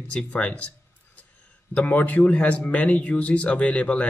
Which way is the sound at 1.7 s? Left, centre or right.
Left.